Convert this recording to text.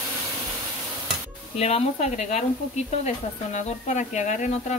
Le vamos a agregar un poquito de sazonador para que agarren otra